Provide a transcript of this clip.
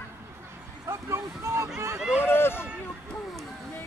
Hup, jongens, kom op!